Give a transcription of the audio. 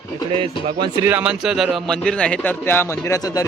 इकडे भगवान श्रीरामांचं जर मंदिर आहे, तर त्या मंदिराचं दर्शन.